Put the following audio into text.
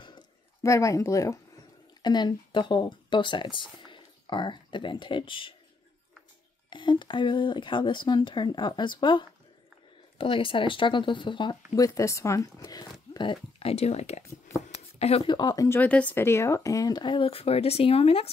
Red, white, and blue. And then the whole, both sides are the vintage. And I really like how this one turned out as well. But like I said, I struggled with this one, but I do like it. I hope you all enjoyed this video, and I look forward to seeing you on my next one.